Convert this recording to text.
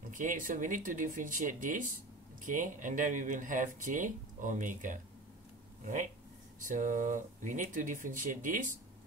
Okay, so we need to differentiate this, okay, and then we will have j omega, right? So we need to differentiate this.